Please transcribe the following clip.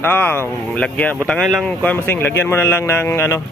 Lagyan, butangan lang kuan masing, lagyan mo na lang ng ano.